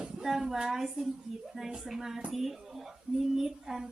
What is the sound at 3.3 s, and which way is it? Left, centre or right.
Speech, centre.